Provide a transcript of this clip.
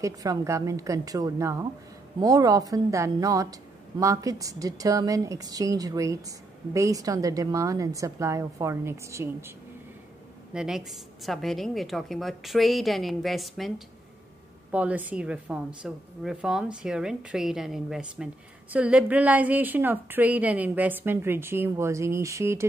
From government control now. More often than not, markets determine exchange rates based on the demand and supply of foreign exchange. The next subheading, we are talking about trade and investment policy reforms. So reforms here in trade and investment. So liberalization of trade and investment regime was initiated.